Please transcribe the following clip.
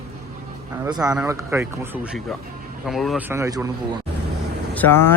അങ്ങനത്തെ സാധനങ്ങളൊക്കെ കഴിക്കുമ്പോൾ സൂക്ഷിക്കുക. നമ്മൾ ഭക്ഷണം കഴിച്ചുകൊണ്ട് പോവാണ്. ചായ.